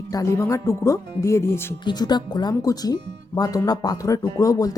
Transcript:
টালি ভাঙার টুকরো দিয়ে দিয়েছি। কিছুটা কোলাম কুচি বা তোমরা পাথরের টুকরোও বলতে।